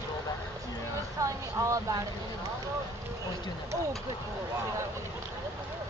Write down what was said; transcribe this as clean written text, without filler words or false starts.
He was telling me all about it. Oh, he's doing that. Oh, good. Wow.